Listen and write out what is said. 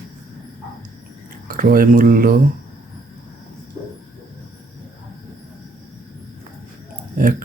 ক্রয় মূল্য 1।